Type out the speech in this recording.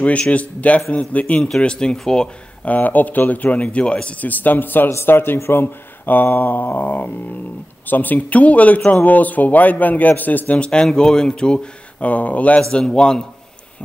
Which is definitely interesting for optoelectronic devices. It's starting from something 2 electron volts for wide band gap systems and going to less than 1.